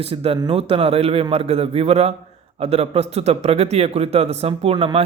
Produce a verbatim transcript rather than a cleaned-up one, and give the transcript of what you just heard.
ನೂತನ ರೈಲ್ವೆ ಮಾರ್ಗದ ವಿವರ, ಅದರ ಪ್ರಸ್ತುತ ಪ್ರಗತಿಯ ಕುರಿತಾದ ಸಂಪೂರ್ಣ ಮಾಹಿತಿ.